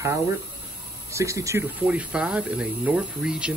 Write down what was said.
Howard 62-45 in a North Region.